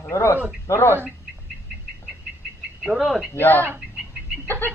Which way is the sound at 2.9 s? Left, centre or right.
Centre.